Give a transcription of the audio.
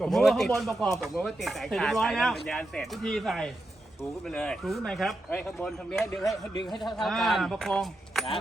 สมมติว่าข้างบนประกอบ สมมติว่าติดสาย เสร็จเรียบร้อยแล้ว สัญญาณเสร็จ วิธีใส่ ถูขึ้นไปเลย ถูขึ้นไหมครับ เฮ้ยข้างบนทำนี้ให้ดึงให้เท่าๆกัน ประคอง นะ